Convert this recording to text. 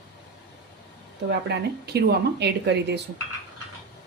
તો હવે આપણે આને ખીરું આમાં એડ કરી દઈશું.